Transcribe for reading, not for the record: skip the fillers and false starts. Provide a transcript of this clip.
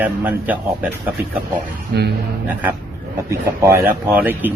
มันจะออกแบบกระปิดกระปอย นะครับกระปิดกระปอยแล้วพอได้กิน